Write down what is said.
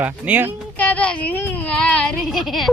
ನೀವು? ಬಿಂಕದ ಬಿಂಗಾರಿ.